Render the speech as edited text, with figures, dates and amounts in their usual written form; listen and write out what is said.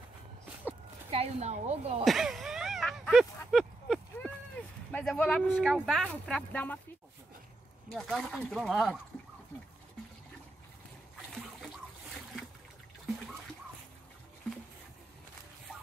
Caiu não, ô Gó. Mas eu vou lá buscar o barro pra dar uma Minha casa tá entrando água.